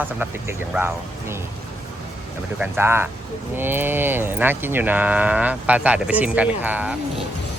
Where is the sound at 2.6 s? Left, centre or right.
Centre.